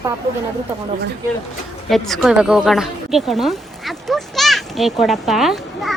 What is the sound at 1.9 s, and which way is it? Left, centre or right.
A woman's voice, centre.